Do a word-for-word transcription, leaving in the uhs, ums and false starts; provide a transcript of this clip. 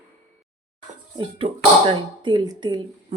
একটু আটায় তেল তেল।